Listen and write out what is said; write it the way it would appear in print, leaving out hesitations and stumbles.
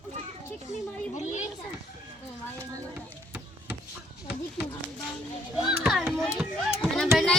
Check ni Mayo. Number 9.